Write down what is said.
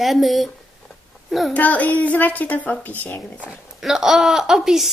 No. To zobaczcie to w opisie, jakby co. No, opis.